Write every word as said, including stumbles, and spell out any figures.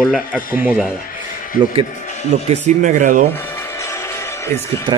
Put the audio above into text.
Acomodada. Lo que, lo que sí me agradó es que trae